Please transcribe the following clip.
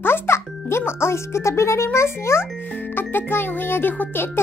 パスタでも美味しく食べられますよ。あったかいお部屋でホテ。